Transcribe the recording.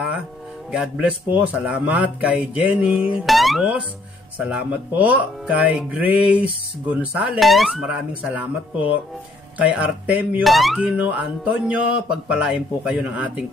God bless po. Salamat kay Jenny Ramos. Salamat po kay Grace Gonzalez. Maraming salamat po. Kay Artemio Aquino Antonio, pagpalain po kayo ng ating